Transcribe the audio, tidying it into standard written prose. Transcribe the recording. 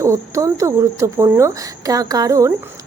অত্যন্ত গুরুত্বপূর্ণ, কারণ।